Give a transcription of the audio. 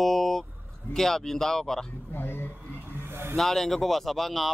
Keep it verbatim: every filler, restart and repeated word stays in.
Kiabinto agokora narenge kobasaba ng'a.